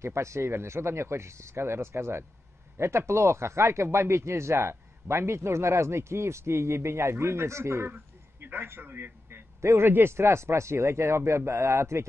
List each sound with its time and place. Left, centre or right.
0.0 s speech: right
7.9 s a sound: right
9.8 s speech: right